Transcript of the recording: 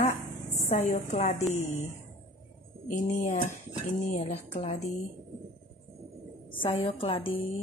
Sayur keladi. Ini ya, ini ialah keladi. Sayur keladi.